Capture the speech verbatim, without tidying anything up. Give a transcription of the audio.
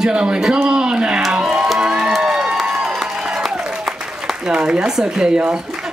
Gentlemen, come on now. Uh, yes, okay, y'all.